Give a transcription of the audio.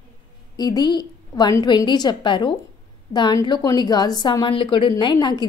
ఇది 120 చెప్పారు. దాంట్లో కొన్ని గాజు సామాన్లు కూడా ఉన్నాయి. నాకు.